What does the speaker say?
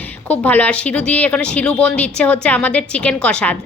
খুব ভালো। আর শিলু দিয়ে এখানে শিলু বোন দিচ্ছে হচ্ছে আমাদের চিকেন কষা।